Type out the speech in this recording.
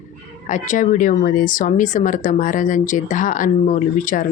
आजच्या व्हिडिओमध्ये स्वामी समर्थ महाराजांचे 10 अनमोल विचार.